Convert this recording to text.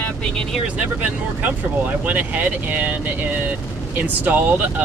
Camping in here has never been more comfortable. I went ahead and installed